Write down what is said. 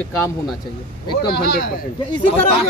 काम होना चाहिए एकदम 100%। इसी तरह।